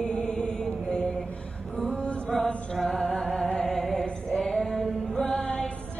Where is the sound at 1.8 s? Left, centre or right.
Left.